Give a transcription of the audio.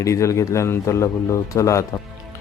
Diesel घेतल्यानंतरला बोललो, चला आता.